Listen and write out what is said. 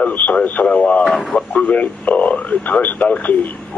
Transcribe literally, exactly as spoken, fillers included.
Aada u sareysana waa la kulmeen oo internationalkii.